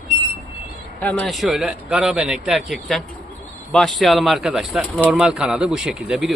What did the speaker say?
Hemen şöyle karabenekli erkekten başlayalım arkadaşlar. Normal kanadı bu şekilde biliyorsunuz.